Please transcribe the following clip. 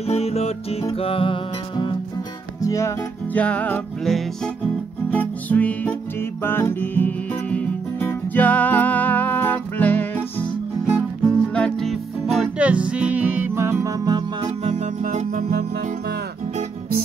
Nilotica. Jah, Jah bless Sweetie Bandi. Jah bless Latif Modezi, mama, mama, mama, mama, mama, mama.